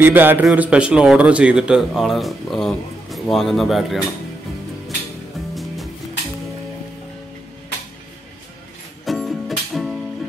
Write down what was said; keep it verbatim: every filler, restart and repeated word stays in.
ഈ ബാറ്ററി ഒരു special order ചെയ്തിട്ട് ആണ് വാങ്ങുന്ന ബാറ്ററിയാണ്.